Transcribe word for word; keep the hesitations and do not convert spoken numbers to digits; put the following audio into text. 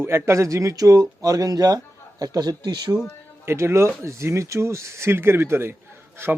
একটা আছে Jimmy Choo organza, একটা আছে টিস্যু, এটা হলো জিমিচু সিল্কের ভিতরে।